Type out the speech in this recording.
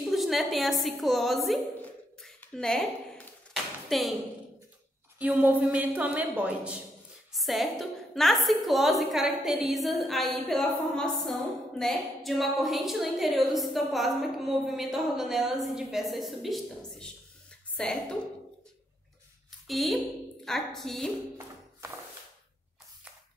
Né? Tem a ciclose, né? Tem e o movimento ameboide, certo? Na ciclose caracteriza aí pela formação, né, de uma corrente no interior do citoplasma que movimenta organelas e diversas substâncias, certo? E aqui